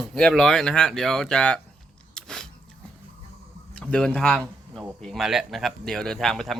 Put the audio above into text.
เรียบร้อยนะฮะ เดี๋ยวจะ เดินทางโอ้เพลงมาแล้วนะครับ เดี๋ยวเดินทางไปทำ